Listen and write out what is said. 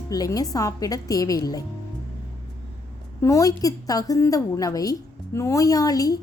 பிள்ளைங்க சாப்பிட தேவையில்லை. நோய்க்கு தகுந்த உணவை நோயாளி.